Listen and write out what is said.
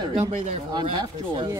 Gonna be there for I'm half Georgian.